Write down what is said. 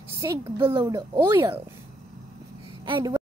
sink below the oil. And